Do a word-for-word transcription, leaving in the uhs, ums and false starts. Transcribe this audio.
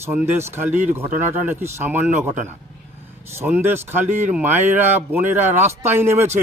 সন্দেশখালির ঘটনাটা নাকি সামান্য ঘটনা। সন্দেশখালির মায়েরা বোনেরা রাস্তায় নেমেছে।